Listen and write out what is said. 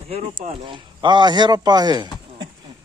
Hero pa lo. Hero pa he.